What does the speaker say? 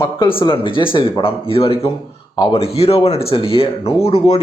மக்கள் செல்வன் விஜய் சேதுபதி படம் இது வரைக்கும் அவர் ஹீரோவாக நடிச்சதுலேயே 100 கோடி.